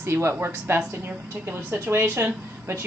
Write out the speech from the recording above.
See what works best in your particular situation, but you